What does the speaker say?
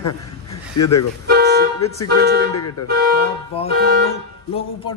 ये देखो with sequential indicator. लोग ऊपर।